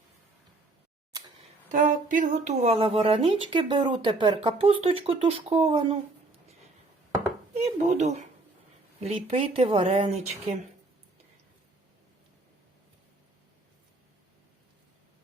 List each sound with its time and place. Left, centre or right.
1.7 s speech: right
7.5 s speech: right